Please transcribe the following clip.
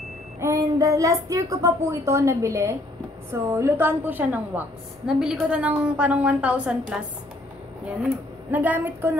And last year ko pa po ito nabili. So, lutuan po siya ng wax. Nabili ko to ng parang 1,000 plus. Yan. Nagamit ko